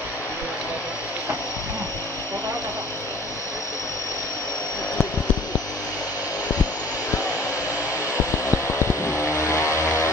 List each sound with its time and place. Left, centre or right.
8.5 s vehicle: left